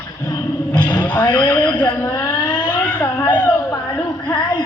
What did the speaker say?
અરે રે જમાઈ, સહાર તો પાડું ખાય.